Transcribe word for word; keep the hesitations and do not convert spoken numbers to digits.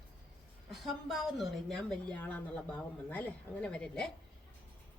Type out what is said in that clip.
അഹംഭാവം എന്ന് പറയും, ഞാൻ വലിയ ആളാന്നുള്ള ഭാവം വന്നാലേ. അങ്ങനെ വരില്ലേ.